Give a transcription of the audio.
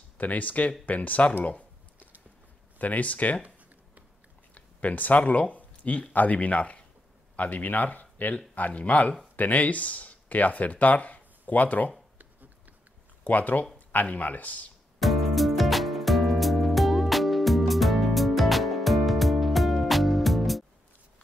Tenéis que pensarlo. Tenéis que pensarlo y adivinar. Adivinar el animal. Tenéis que acertar cuatro animales.